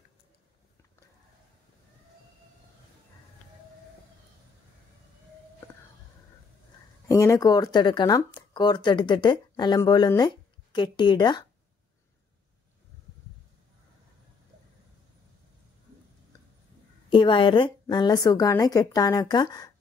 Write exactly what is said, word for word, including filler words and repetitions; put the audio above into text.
ഇങ്ങനെ കോർത്തെടുക്കണം. കോർത്തെടുത്തിട്ട് നല്ലപോലെ ഒന്ന് കെട്ടിയിടുക. ഈ വയറ് നല്ല സുഖമാണ് കെട്ടാനൊക്കെ.